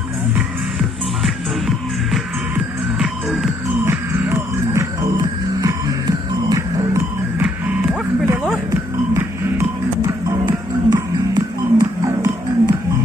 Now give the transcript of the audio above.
Ох, полило.